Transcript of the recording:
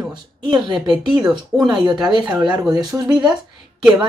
Y repetidos una y otra vez a lo largo de sus vidas, que van